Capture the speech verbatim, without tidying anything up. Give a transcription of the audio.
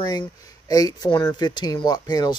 Eight four hundred fifteen watt panels.